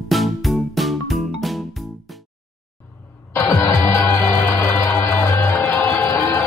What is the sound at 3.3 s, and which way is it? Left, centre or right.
Music, left.